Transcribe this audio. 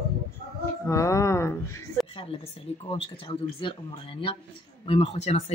بخير، لاباس عليكم؟ واش كتعاودوا مزيان؟ الأمور هانيه. المهم اخوتي أنا.